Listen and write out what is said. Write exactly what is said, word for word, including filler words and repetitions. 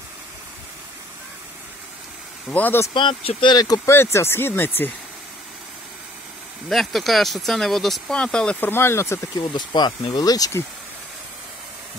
Водоспад чотири Копиця в Східниці. Дехто каже, що це не водоспад, але формально це такий водоспад невеличкий.